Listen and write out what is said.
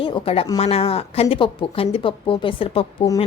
ఒక మన కందిపప్పు, పెసరపప్పు,